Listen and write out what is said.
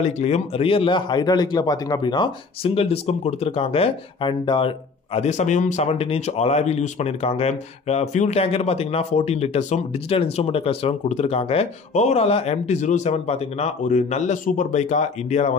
ஹைட்ராலிக்லையும் ரியரில் ஹைட்ராலிக்கில் பார்த்தீங்க அப்படின்னா சிங்கிள் டிஸ்கும் கொடுத்துருக்காங்க. அண்ட் அதே சமயம் 17 inch alloy wheel use பண்ணியிருக்காங்க. ஃபியூல் டேங்கர் பார்த்தீங்கன்னா 14 லிட்டர்ஸும் டிஜிட்டல் இன்ஸ்ட்ருமெண்ட் கிளஸ்டரும் கொடுத்துருக்காங்க. ஓவராலாக MT-07 பார்த்தீங்கன்னா ஒரு நல்ல சூப்பர் பைக்காக இந்தியாவில்.